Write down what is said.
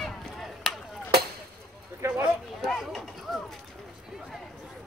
Okay, watch.